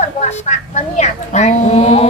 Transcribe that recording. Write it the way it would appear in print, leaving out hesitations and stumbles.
มาเนี่ย โอ้